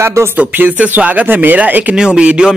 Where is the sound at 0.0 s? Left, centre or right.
Right.